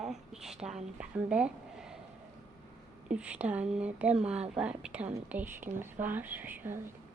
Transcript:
Üç tane pembe. Üç tane de mavi var. Bir tane de yeşilimiz var. Şöyle.